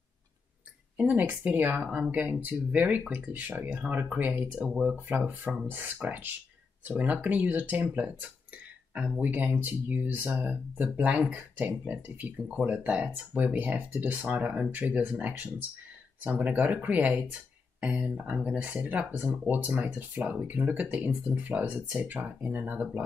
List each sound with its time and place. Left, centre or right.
0.9 s speech: right
9.2 s speech: right